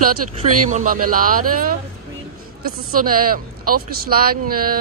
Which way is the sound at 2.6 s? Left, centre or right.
Right.